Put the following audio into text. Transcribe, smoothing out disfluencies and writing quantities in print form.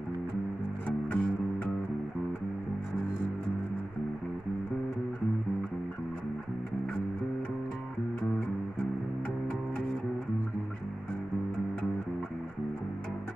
(no speech)